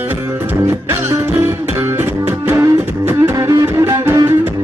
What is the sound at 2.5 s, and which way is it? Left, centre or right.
Music, right.